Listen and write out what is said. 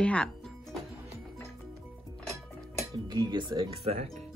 Yep. Gigas egg sac.